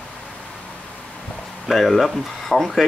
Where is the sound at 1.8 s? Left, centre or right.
Centre.